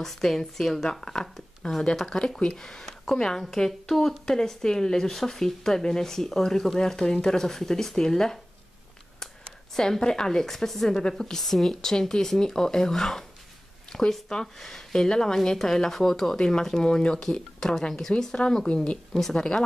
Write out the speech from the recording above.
Stencil da attaccare qui, come anche tutte le stelle sul soffitto. Ebbene sì, ho ricoperto l'intero soffitto di stelle, sempre AliExpress, sempre per pochissimi centesimi o euro. Questa è la lavagnetta della foto del matrimonio che trovate anche su Instagram, quindi mi è stata regalata.